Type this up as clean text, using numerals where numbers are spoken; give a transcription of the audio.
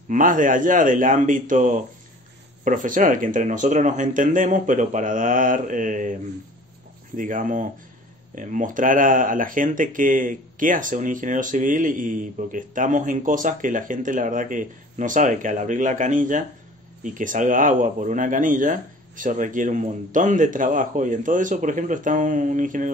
Más de allá del ámbito profesional, que entre nosotros nos entendemos, pero para dar, digamos, mostrar a la gente qué hace un ingeniero civil, y porque estamos en cosas que la gente la verdad que no sabe, que al abrir la canilla y que salga agua por una canilla, eso requiere un montón de trabajo, y en todo eso, por ejemplo, está un ingeniero.